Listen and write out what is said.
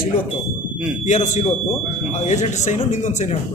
Seal ಒತ್ತು, PRO seal ಒತ್ತು, ಆ ಏಜೆಂಟ್ ಸೈನು, ನಿಂದೊಂದು ಸೈನ್.